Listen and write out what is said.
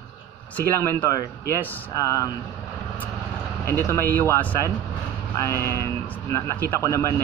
Sige lang, mentor. Yes, hindi ito maiiwasan. And nakita ko naman na.